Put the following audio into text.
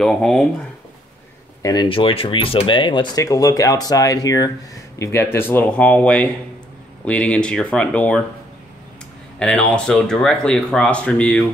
Go home and enjoy Travisso Bay. Let's take a look outside here. You've got this little hallway leading into your front door. And then also directly across from you